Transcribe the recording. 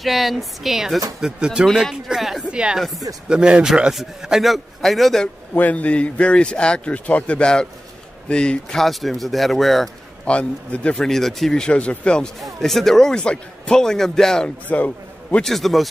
And scant. The tunic? Man dress, yes. The man dress. I know that when the various actors talked about the costumes that they had to wear on the different either TV shows or films, they said they were always like pulling them down. So which is the most